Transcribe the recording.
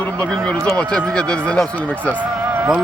Durumda bilmiyoruz ama tebrik ederiz. Neler söylemek istersin?